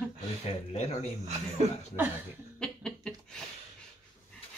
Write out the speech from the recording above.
Lo dice Lennon y Nicolás desde aquí.